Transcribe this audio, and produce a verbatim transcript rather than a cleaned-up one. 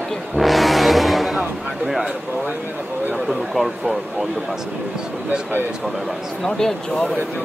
No, I, you have to look out for all the passengers. So just, I just thought I'll ask. Not your job, I think.